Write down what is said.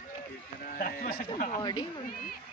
Body.